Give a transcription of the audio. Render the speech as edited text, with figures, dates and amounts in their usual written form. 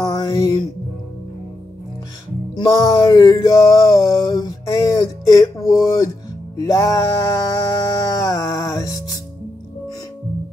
My love, and it would last.